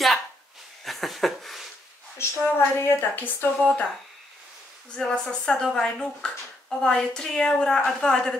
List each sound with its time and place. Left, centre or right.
0.8 s a sound: centre
2.1 s a woman's voice: left
3.5 s speech: centre
4.9 s speech: centre